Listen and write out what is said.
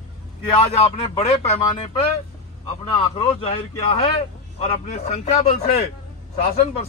कि आज आपने बड़े पैमाने पर अपना आक्रोश जाहिर किया है और अपने संख्या बल से शासन।